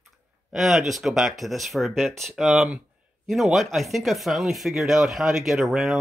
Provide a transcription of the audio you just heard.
Just go back to this for a bit. You know what? I think I finally figured out how to get around.